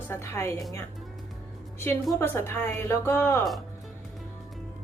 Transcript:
ษาไทยอย่างเงี้ย ชินพูดภาษาไทยแล้วก็